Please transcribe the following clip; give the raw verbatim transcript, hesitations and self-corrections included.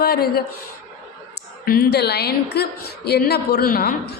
வருக. இந்த லைனுக்கு என்ன பொருள்னா.